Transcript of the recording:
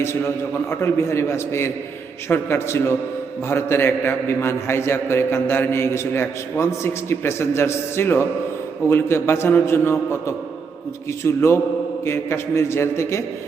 ছিল যখন অটল বিহারী বাজপেয়ীর সরকার ছিল, ভারতের একটা বিমান হাইজ্যাক করে কান্দাহার নিয়ে গেছিলো, 160 প্যাসেঞ্জার্স ছিল, ওগুলোকে বাঁচানোর জন্য কত কিছু লোককে কাশ্মীর জেল থেকে।